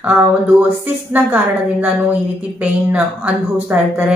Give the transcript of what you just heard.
ಒಂದು ಸಿಸ್ಟ್ ನ ಕಾರಣದಿಂದನೂ ಈ ರೀತಿ ಪೇನ್ ಅನುಭವಿಸ್ತಾ ಇರ್ತಾರೆ.